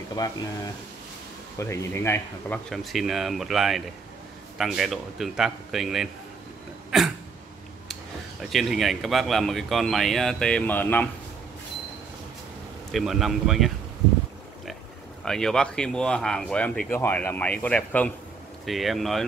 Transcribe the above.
Các bác có thể nhìn thấy ngay. Các bác cho em xin một like để tăng cái độ tương tác của kênh lên. Ở trên hình ảnh các bác là một cái con máy TM5 các bác nhé. Đấy. Nhiều bác khi mua hàng của em thì cứ hỏi là máy có đẹp không, thì em nói.